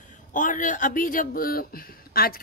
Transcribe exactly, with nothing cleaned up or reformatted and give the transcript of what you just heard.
और अभी जब आज।